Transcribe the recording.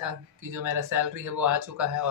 कि जो मेरा सैलरी है वो आ चुका है।